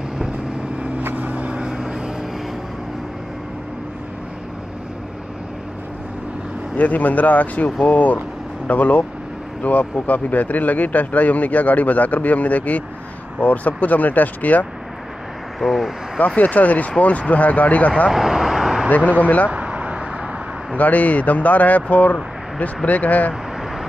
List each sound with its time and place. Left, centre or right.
1.1 s vehicle: right
6.8 s speech: left
15.6 s speech: centre
16.3 s speech: left
18.1 s vehicle: centre
18.9 s speech: left
19.5 s a sound: right
20.7 s speech: left